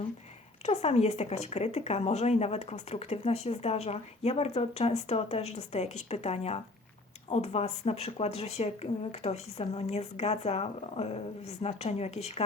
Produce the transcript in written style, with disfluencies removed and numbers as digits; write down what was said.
Czasami jest jakaś krytyka, może i nawet konstruktywna się zdarza. Ja bardzo często też dostaję jakieś pytania od Was, na przykład, że się ktoś ze mną nie zgadza w znaczeniu jakiejś